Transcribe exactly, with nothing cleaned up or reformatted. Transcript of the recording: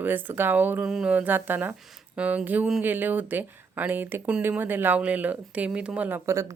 वेळेस गावावरून जाताना घेऊन गेले होते आणि ते कुंडीमध्ये लावलेलं ते मी तुम्हाला परत.